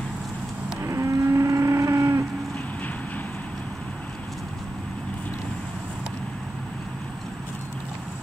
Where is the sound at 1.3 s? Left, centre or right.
Right.